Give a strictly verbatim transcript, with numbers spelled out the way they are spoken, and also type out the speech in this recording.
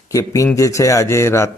કે પિન જે છે આજે રાત.